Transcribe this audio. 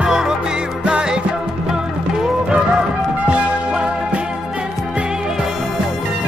Wanna be right.